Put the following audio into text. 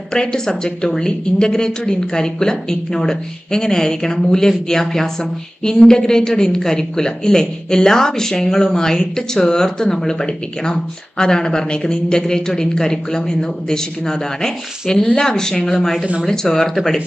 Separate subject only, integrated in curriculum, ignored. എങ്ങനെയായിരിക്കണം മൂല്യവിദ്യാഭ്യാസം? Integrated in curriculum ഇല്ലേ? എല്ലാ വിഷയങ്ങളുമായിട്ട് ചേർത്ത് നമ്മൾ പഠിപ്പിക്കണം. അതാണ് പറഞ്ഞേക്കുന്നത്. Integrated in curriculum എന്ന് ഉദ്ദേശിക്കുന്ന അതാണ്. എല്ലാ വിഷയങ്ങളുമായിട്ട് നമ്മൾ ചേർത്ത് പഠിപ്പിക്കണം.